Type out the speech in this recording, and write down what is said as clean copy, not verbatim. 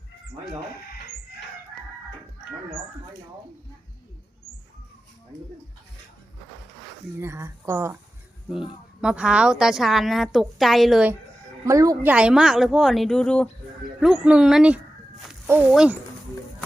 ไม่หนอง ไม่หนองไม่หนอง นี่นะคะ ก็ นี่มะพร้าวตาชาญนะคะตกใจเลย มันลูกใหญ่มากเลยพ่อนี่ดูดู ลูกหนึ่งนะนี่ โอ้ย